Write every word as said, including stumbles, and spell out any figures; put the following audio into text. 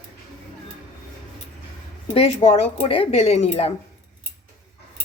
বেশ বড় করে বেলে নিলাম।